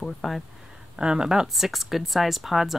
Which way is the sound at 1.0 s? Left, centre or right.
Centre.